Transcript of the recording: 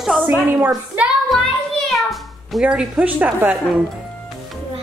See any more? No, right here. We already pushed that button.